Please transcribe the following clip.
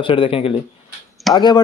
Website देखने के लिए। आगे बढ़।